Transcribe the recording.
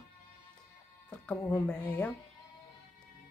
ترقبوهم معايا.